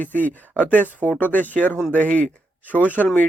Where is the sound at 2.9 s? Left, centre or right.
Left.